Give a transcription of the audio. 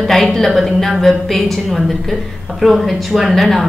டைட்டிலில் பார்த்தீங்கன்னா வெப் பேஜ்னு வந்திருக்கு. அப்புறம் H1ல நான்